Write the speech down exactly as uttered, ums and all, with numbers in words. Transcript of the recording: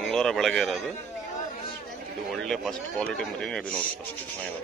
ಮಂಗಳವಾರ ಬೆಳಗ್ಗೆ ಇರೋದು. ಇದು ಒಳ್ಳೆ ಫಸ್ಟ್ ಕ್ವಾಲಿಟಿ ಮರಿನೇ ಹಿಡಿದು ನೋಡಿ, ಫಸ್ಟ್ ಚೆನ್ನಾಗಿದೆ.